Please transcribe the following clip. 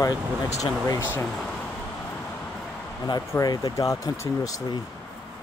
The next generation. And I pray that God continuously